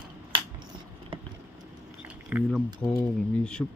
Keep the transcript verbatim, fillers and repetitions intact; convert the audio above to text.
มีลำโพง มีชุด